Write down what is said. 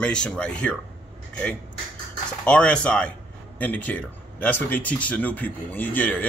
Information right here, okay? It's RSI indicator. That's what they teach the new people when you get here.